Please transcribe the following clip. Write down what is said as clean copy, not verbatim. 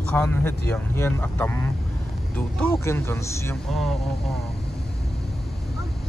Khan hetiang hian a tam duh tawkin kan siam aw aw aw.